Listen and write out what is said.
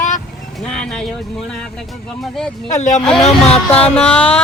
ના ના, એવું જ મોણા આપણે કોઈ ગમે છે જ નહીં. અલ્યા મને માતાના.